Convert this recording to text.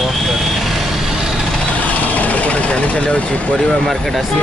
ଲୋକଟେ ଚାଲି ଚାଲି ଯାଉଛି। ପରିବା ମାର୍କେଟ ଆସିଗଲା।